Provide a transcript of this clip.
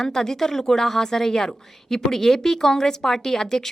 తదితరులు కూడా హాజరయ్యారు. ఇప్పుడు ఏపీ కాంగ్రెస్ పార్టీ అధ్యక్షుడు.